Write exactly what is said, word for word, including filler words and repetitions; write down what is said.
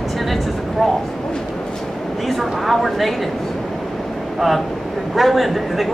ten inches across. These are our natives. Uh, grow in, they